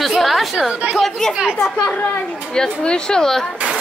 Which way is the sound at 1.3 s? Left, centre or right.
Centre.